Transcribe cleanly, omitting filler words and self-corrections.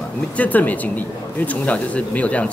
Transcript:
这没经历，因为从小就是没有这样。